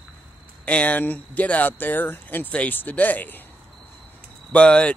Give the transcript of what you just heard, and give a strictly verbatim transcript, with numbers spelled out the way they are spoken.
and get out there and face the day. But